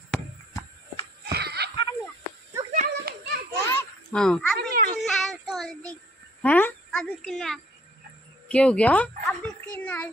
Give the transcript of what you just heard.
हाँ। अभी किनार तोड़ दी। हैं? अभी किनार। क्या हो गया? अभी किनार।